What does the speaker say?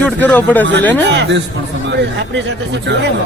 Shoot કરવો પડે છે, લે ને. સંદેશ પણ સમાજને પહોંચાડતા.